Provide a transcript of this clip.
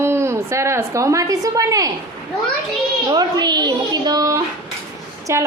સરસ. ઘઉંમાંથી શું બને? રોટલી. મૂકી દો. ચાલો.